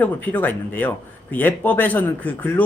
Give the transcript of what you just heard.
살펴볼 필요가 있는데요. 그 옛법에서는 그 근로